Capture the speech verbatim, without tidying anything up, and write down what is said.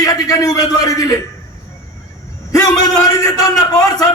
या ठिकाणी उमेदवारी दिली. ही उमेदवारी देताना पवार साहेब.